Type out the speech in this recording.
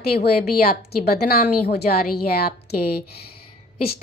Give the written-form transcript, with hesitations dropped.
हुए भी आपकी बदनामी हो जा रही है, आपके।